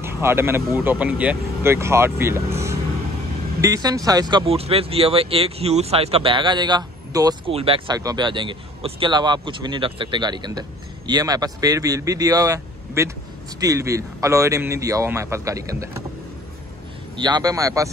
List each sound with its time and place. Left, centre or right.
0.0 s speech: centre
17.2 s speech: centre